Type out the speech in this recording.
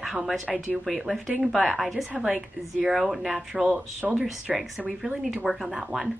How much I do weightlifting, but I just have like zero natural shoulder strength, so we really need to work on that one.